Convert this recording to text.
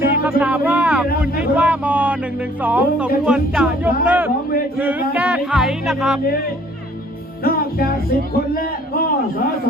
มีคำถามว่าคุณคิดว่าม.112 สมควรจะยกเลิกหรือแก้ไขนะครับ นอกจาก10คนและก็สส.